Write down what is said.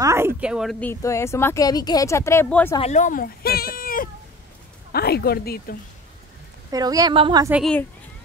Ay, qué gordito eso. Más que vi que echa 3 bolsas al lomo. Ay, gordito. Pero bien, vamos a seguir.